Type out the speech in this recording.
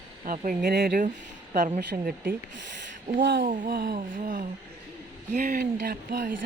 അപ്പോൾ ഇങ്ങനെയൊരു പെർമിഷൻ കിട്ടി. വാവ് വാവ് വാവ്, എന്റെ അപ്പ.